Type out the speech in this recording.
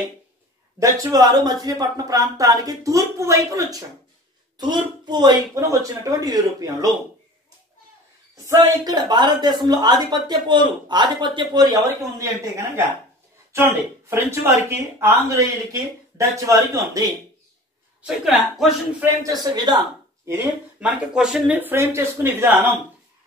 Dutch వారు మచిలీపట్నం ప్రాంతానికి తూర్పు వైపున వచ్చారు. తూర్పు వైపున వచ్చినటువంటి యూరోపియన్లు. సో ఇక్కడ భారతదేశంలో ఆధిపత్య పోరు ఎవరికి ఉంది అంటే కనుక చూడండి, ఫ్రెంచ్ వారికి, ఆంగ్లేయులకి, డచ్ వారికి ఉంది. సో ఇక్కడ క్వశ్చన్ ఫ్రేమ్ చేసే విధానం ఇది, మనకి క్వశ్చన్ ని ఫ్రేమ్ చేసుకునే విధానం.